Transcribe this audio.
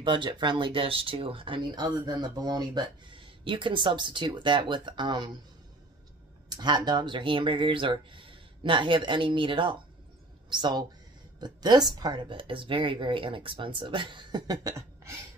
Budget-friendly dish too. I mean, other than the bologna, but you can substitute that with hot dogs or hamburgers, or not have any meat at all. So, but this part of it is very, very inexpensive.